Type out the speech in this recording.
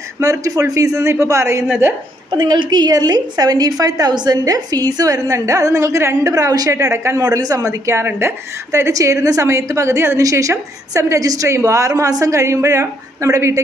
Merit full fees എന്ന് ഇപ്പോൾ പറയുന്നത്. അപ്പോൾ നിങ്ങൾക്ക് ഇയർലി 75,000 ഫീസ് വരുന്നുണ്ട്. അത് നിങ്ങൾക്ക് രണ്ട് പ്രാവശ്യമായിട്ട് അടക്കാൻ മോഡൽ സമ്മതിക്കാറുണ്ട്. അതായത് ചേരുന്ന സമയത്ത് പകുതി, അതിനുശേഷം സെം രജിസ്റ്റർ ചെയ്യുമ്പോൾ 6 മാസം കഴിയുമ്പോഴാണ് നമ്മുടെ ബിടെക്.